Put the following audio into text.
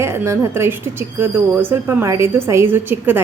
ನನ್ನ ಹತ್ರ ಇಷ್ಟು ಚಿಕ್ಕದು ಸ್ವಲ್ಪ ಮಾಡಿದ್ದು, ಸೈಜು ಚಿಕ್ಕದಾಯಿತು.